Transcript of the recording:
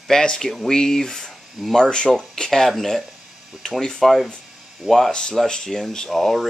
Basket weave Marshall cabinet with 25 watt Celestions, all